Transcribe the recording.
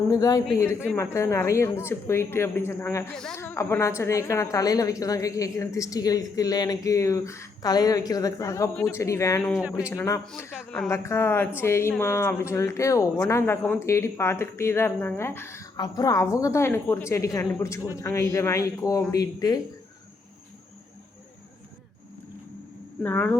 ஒன்று தான் இப்போ இருக்குது, மற்றது நிறைய இருந்துச்சு போயிட்டு அப்படின்னு சொன்னாங்க. அப்போ நான் சொன்னேன், அக்கா நான் தலையில் வைக்கிறதாங்க்கா கேட்குறேன், திஷ்டி கழிக்கிறதுக்கு இல்லை, எனக்கு தலையில் வைக்கிறதுக்காக பூச்செடி வேணும் அப்படின்னு சொன்னேன்னா, அந்த அக்கா சரிம்மா அப்படின்னு சொல்லிட்டு ஒவ்வொன்றா அந்த அக்காவும் தேடி பார்த்துக்கிட்டே தான் இருந்தாங்க. அப்புறம் அவங்க தான் எனக்கு ஒரு செடி கண்டுபிடிச்சி கொடுத்தாங்க, இதை வாங்கிக்கோ அப்படின்ட்டு. நானும்.